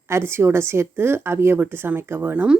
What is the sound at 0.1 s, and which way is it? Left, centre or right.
Speech, right.